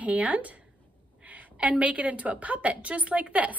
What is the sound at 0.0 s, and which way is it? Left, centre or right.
A woman's voice, right.